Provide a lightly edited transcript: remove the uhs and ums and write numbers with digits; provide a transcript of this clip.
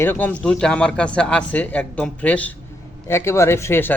এরকম দুইটা আমার কাছে আছে, একদম ফ্রেশ, একেবারে ফ্রেশ।